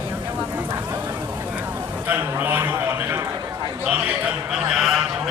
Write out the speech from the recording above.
ท่านรออยู่ก่อนนะครับ ตอนนี้ท่านปัญญา